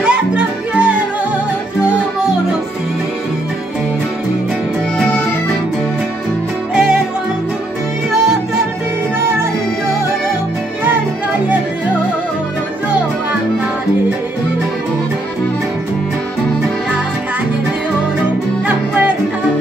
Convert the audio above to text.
Extranjero yo conocí, pero algún día terminará el lloro y en calle de oro yo andaré. Las calles de oro, las puertas.